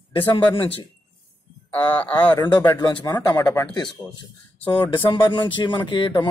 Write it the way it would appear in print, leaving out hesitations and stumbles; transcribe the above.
December నుంచి ఆ రెండో బెడ్లోంచి మనం టమాటా పంట తీసుకోవచ్చు. సో డిసెంబర్ నుంచి మనకి